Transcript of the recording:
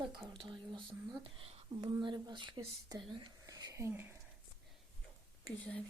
Da Kartal Yuvası'ndan. Bunları başka siteden. Şey, çok güzel.